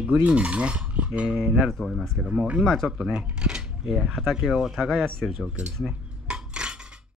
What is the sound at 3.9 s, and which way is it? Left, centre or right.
Speech, centre.